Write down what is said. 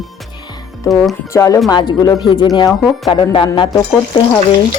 তো চলো মাছগুলো ভেজে নেওয়া হোক, কারণ রান্না তো করতে হবে।